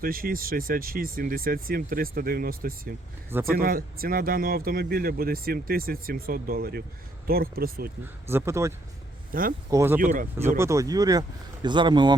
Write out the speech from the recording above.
6 66 77 397. Запитувати, Ціна даного автомобіля буде 7700 доларів. Торг присутній. Запитувати, А? кого запитувати? Юра, Юра. Запитувати Юрія. І зараз ми вам.